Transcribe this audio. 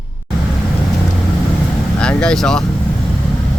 Ayan guys, oh.